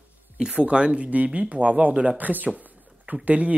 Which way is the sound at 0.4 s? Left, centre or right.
Right.